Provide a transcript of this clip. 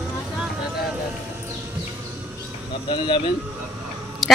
সাবধানে যাবেন।